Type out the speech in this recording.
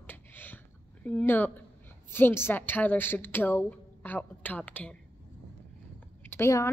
No, thinks that Tyler should go out of top 10. To be honest.